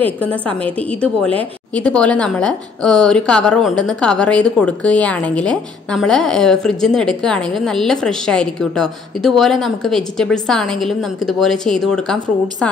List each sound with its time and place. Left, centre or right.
0.0 s a woman's voice: centre
1.8 s a woman's voice: centre